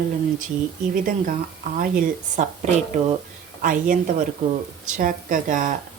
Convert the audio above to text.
నుంచి ఈ విధంగా ఆయిల్ సపరేటు అయ్యేంత వరకు చక్కగా.